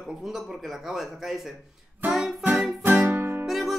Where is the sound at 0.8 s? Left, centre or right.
Centre.